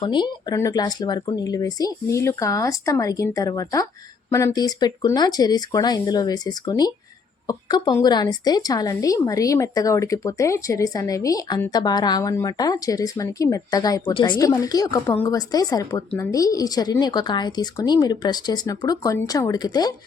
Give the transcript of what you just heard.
2 గ్లాసుల వరకు నీళ్లు వేసి నీళ్లు కాస్త మరిగిన తర్వాత మనం తీసి పెట్టుకున్న చెర్రీస్ కూడా ఇందులో వేసేసుకొని ఒక్క పొంగు రానిస్తే చాలండి. మరీ మెత్తగా ఉడికిపోతే చెర్రీస్ అనేవి అంత బాగా రావన్నమాట. చెర్రీస్ మనకి మెత్తగా అయిపోతాయి. జస్ట్ మనకి ఒక పొంగు వస్తే సరిపోతుందండి. ఈ చెర్రీని ఒక కాయ తీసుకుని మీరు ప్రెస్ చేసినప్పుడు కొంచెం ఉడికితే